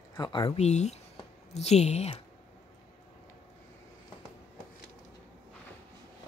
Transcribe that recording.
How are we? Yeah.